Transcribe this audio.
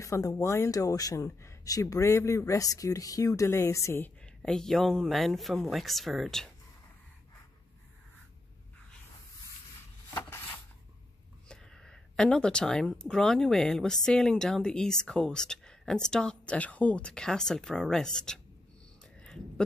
On the wild ocean, she bravely rescued Hugh de Lacy, a young man from Wexford. Another time, Granuaile was sailing down the east coast and stopped at Howth Castle for a rest. But